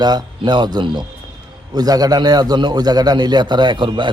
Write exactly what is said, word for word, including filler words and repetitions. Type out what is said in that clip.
নেওয়ার জন্য, ওই জায়গাটা নেওয়ার জন্য, ওই জায়গাটা নিলে তারা একর।